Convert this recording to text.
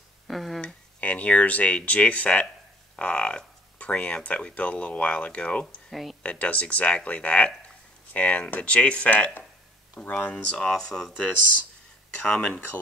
Mm-hmm. And here's a JFET preamp that we built a little while ago that does exactly that. And the JFET runs off of this common